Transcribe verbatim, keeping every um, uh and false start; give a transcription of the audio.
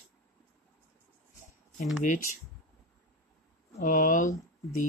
in which all the